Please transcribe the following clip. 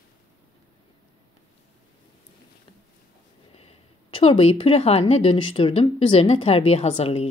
Çorbayı püre haline dönüştürdüm. Üzerine terbiye hazırlayacağım.